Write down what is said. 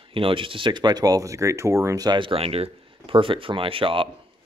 You know, just a 6x12 is a great tool room size grinder. Perfect for my shop.